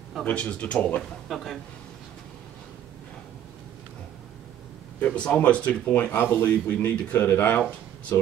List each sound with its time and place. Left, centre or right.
0.2 s speech: left
1.3 s a man's voice: centre
5.0 s a man's voice: left
8.1 s speech: left